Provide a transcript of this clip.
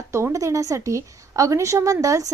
तोंड देण्यासाठी अग्निशमन दल.